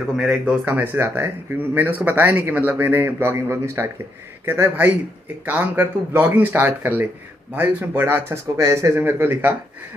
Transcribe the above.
मेरे को मेरा एक दोस्त का मैसेज आता है कि मैंने उसको बताया नहीं कि मतलब मैंने ब्लॉगिंग स्टार्ट किया। कहता है भाई एक काम कर, तू ब्लॉगिंग स्टार्ट कर ले भाई, उसमें बड़ा अच्छा स्कोप है, ऐसे ऐसे मेरे को लिखा।